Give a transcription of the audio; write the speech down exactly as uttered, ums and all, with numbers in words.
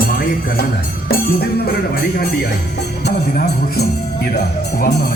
മായക്കണ്ണനായി, മുതിർന്നവരുടെ വഴികാട്ടിയായി ദിനാഘോഷം ഇതാ വന്ന.